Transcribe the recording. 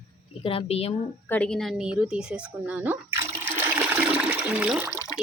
ఇక్కడ బియ్యం కడిగిన నీరు తీసేసుకున్నాను. ఇందులో.